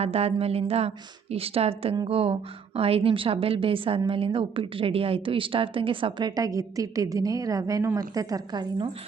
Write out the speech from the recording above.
ಅದಾದಮೇಲಿಂದ ಇಷ್ಟಾರ್ತಂಗೂ 5 ನಿಮಿಷ ಹಬೆಲಿ ಬೇಯಿಸಾದ್ಮೇಲಿಂದ ಉಪ್ಪಿಟ್ಟು ರೆಡಿ ಆಯಿತು. ಇಷ್ಟಾರ್ತಂಗೆ ಸಪ್ರೇಟಾಗಿ ಎತ್ತಿಟ್ಟಿದ್ದೀನಿ ರವೆನೂ ಮತ್ತು ತರಕಾರಿನೂ.